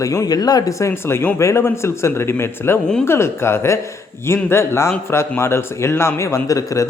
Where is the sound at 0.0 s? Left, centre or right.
Left.